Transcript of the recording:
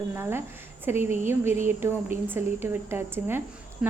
சரி இதையும் விரியட்டும் அப்படின்னு சொல்லிட்டு விட்டாச்சுங்க.